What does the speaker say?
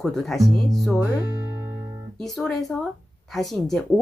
코드 다시 솔, 이 솔에서 다시 이제